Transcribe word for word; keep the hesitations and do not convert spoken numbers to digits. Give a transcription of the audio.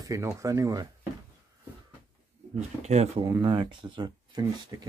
Enough anyway. Just be careful on there because there's a thing sticking.